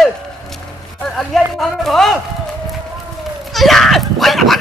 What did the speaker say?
अलिया जी हम हो।